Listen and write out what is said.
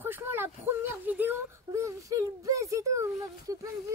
Franchement, la première vidéo, vous avez fait le buzz et tout, vous m'avez fait plein de vues.